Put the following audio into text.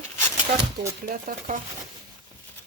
Картопля така.